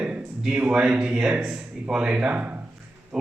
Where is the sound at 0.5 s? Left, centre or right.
Right.